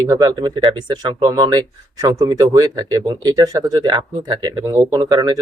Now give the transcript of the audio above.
এইভাবে আলটিমেটলি র্যাবিসের সংক্রমণে সংক্রমিত হয়ে থাকে এবং এটার সাথে যদি আপনি থাকেন এবং ও কোনো কারণে।